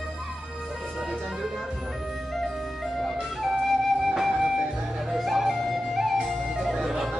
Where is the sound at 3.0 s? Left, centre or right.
Centre.